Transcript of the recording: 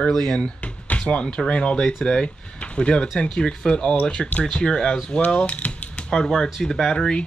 Early and it's wanting to rain all day today. We do have a 10 cubic foot all electric fridge here as well, hardwired to the battery.